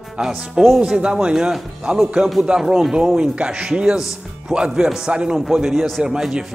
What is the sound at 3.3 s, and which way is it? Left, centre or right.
Speech, right.